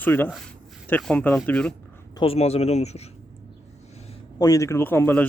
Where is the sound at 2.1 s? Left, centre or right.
Left.